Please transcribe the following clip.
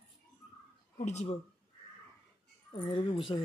पुढची बघ, मेरे भी गुस्सा.